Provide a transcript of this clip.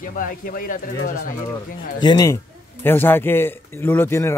¿Quién va a ir a 3 dólares? Jenny, o sea que Lulo tiene